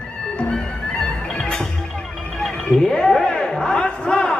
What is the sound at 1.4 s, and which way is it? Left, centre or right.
Music, centre.